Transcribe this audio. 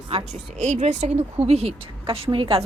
48। এই ড্রেসটা কিন্তু খুবই হিট, কাশ্মীরি কাজ।